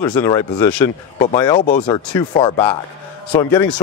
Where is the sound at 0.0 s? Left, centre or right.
Centre.